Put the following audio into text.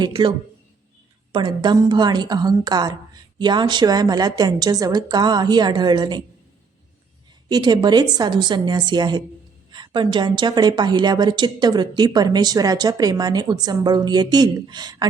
भेटलो, पण दंभ आणि अहंकार याशिवाय मला त्यांच्याजवळ काही आढळलं नाही. इथे बरेच साधू संन्यासी आहेत, पण ज्यांच्याकडे पाहिल्यावर चित्तवृत्ती परमेश्वराच्या प्रेमाने उचंबळून येतील आणि.